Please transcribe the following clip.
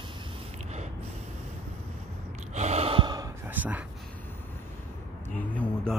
Ça sent. Il y a une odeur.